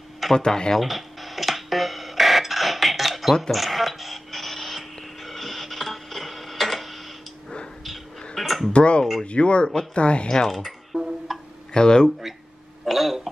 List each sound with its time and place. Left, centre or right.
0.5 s speech: centre
0.8 s music: centre
3.5 s radio: centre
8.4 s a sound: centre
8.7 s speech: left
10.5 s a sound: centre
11.7 s speech: centre
12.8 s throat clearing: centre